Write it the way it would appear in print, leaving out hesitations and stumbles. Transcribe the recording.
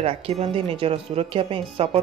ରାକ୍ଷୀ ବାନ୍ଧି ନିଜର ସୁରକ୍ଷା ପାଇଁ ଶପଥ।